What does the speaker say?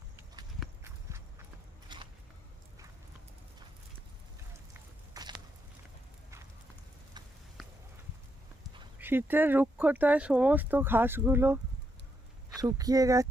শীতের রুক্ষতায় সমস্ত ঘাসগুলো শুকিয়ে গেছে।